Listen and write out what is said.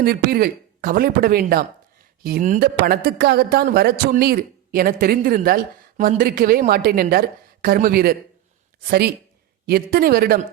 நிற்பீர்கள், கவலைப்பட வேண்டாம். இந்த பணத்துக்காகத்தான் வரச் சொன்னீர் என தெரிந்திருந்தால் வந்திருக்கவே மாட்டேன் என்றார் கர்மவீரர். சரி, எத்தனை வருடம்?